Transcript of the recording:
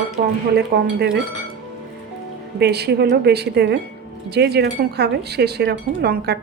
কম হলে কম দেবে, বেশি হলেও বেশি দেবে, যে যেরকম খাবে সে সেরকম লঙ্কার।